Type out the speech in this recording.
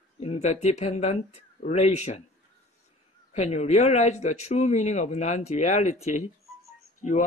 in the dependent relation. When you realize the true meaning of non-duality, you